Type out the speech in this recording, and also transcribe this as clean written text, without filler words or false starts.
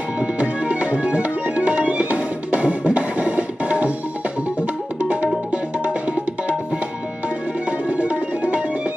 (no speech)